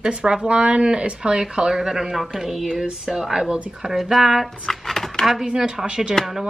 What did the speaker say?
This Revlon is probably a color that I'm not gonna use, so I will declutter that. I have these Natasha Denona